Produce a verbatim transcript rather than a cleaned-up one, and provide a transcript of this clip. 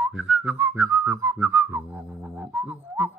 (no speech)